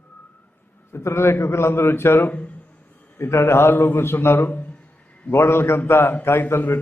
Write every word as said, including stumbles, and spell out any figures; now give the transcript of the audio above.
చిత్రలేఖకులు అందరూ వచ్చారు. ఇట్లాంటి హాల్లో కూర్చున్నారు. గోడలకంతా కాగితాలు.